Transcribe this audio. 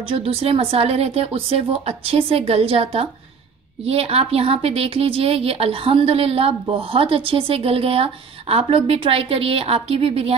जो दूसरे मसाले रहते हैं उससे वो अच्छे से गल जाता। ये आप यहाँ पे देख लीजिए, ये अल्हम्दुलिल्लाह बहुत अच्छे से गल गया। आप लोग भी ट्राई करिए, आपकी भी बिरयानी।